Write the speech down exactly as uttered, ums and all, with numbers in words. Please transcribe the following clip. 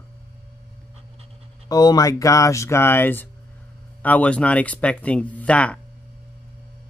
Oh my gosh, guys. I was not expecting that.